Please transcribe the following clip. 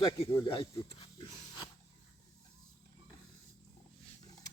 Так і гуляй тут.